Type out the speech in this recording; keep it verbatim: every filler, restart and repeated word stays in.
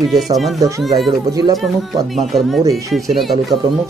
विजय सावंत, दक्षिण रायगड उपजिल्हा प्रमुख पद्माकर मोरे, शिवसेना तालुका प्रमुख.